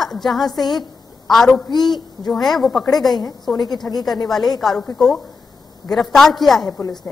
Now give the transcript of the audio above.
जहां से आरोपी जो हैं वो पकड़े गए हैं। सोने की ठगी करने वाले एक आरोपी को गिरफ्तार किया है पुलिस ने।